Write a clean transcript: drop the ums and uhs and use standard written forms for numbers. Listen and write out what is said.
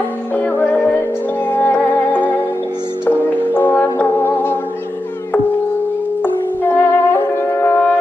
You were destined for more.